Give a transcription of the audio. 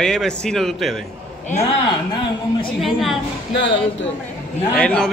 ¿Es vecino de ustedes? Nada, nada, un hombre sin rumbo. Nada de ustedes. Nada. Él no.